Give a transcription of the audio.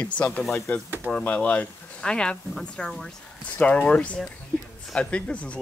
Something like this before in my life. I have on Star Wars. Star Wars? Yep. I think this is a